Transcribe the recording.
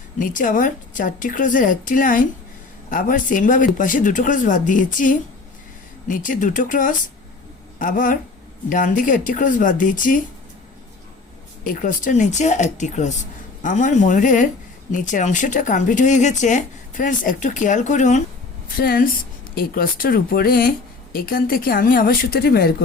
নিচে আবার চারটি ক্রসের একটি লাইন, আবার সেমভাবে দুপাশে দুটো ক্রস বাদ দিয়েছি, নিচে দুটো ক্রস, আবার ডান দিকে একটি ক্রস বাদ দিয়েছি, এই ক্রসটার নিচে একটি ক্রস। আমার ময়ূরের নিচের অংশটা কমপ্লিট হয়ে গেছে। ফ্রেন্ডস, একটু খেয়াল করুন। ফ্রেন্ডস, এই ক্রসটার উপরে এখান থেকে আমি আবার সুতাটি বের।